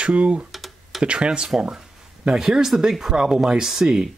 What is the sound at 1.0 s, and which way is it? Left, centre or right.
Speech, right.